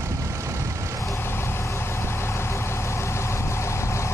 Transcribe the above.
(no speech)